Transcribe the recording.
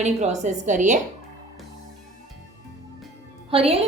Process કરીએ. હરિયાળી.